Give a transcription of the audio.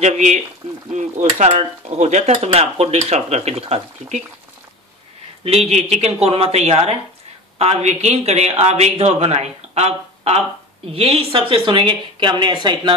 जब ये सारा हो जाता है तो मैं आपको डिश आउट करके दिखा देती हूँ। ठीक, लीजिए चिकन कोरमा तैयार है। आप यकीन करें, आप एक दफ़ा बनाएं, आप यही सबसे सुनेंगे कि हमने ऐसा इतना।